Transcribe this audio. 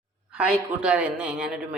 hi കൂട്ടുകാരെ, ഇന്ന് ഞാനൊരു